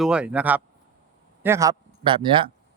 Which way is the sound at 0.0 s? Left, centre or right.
Centre.